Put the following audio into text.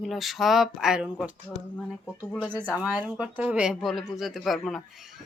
এগুলো সব আয়রন করতে হবে, মানে কতগুলো যে জামা আয়রন করতে হবে বলে বোঝাতে পারবো না।